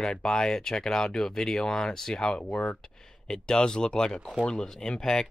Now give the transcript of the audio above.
I'd buy it, check it out, do a video on it, see how it worked. It does look like a cordless impact.